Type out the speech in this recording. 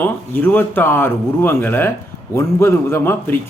26 உருவங்களை 9 விதமாக பிரிக்க.